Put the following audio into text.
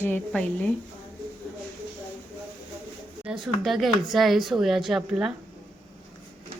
पहिले सुद्धा घ्यायचा आहे सोयाचा आपला.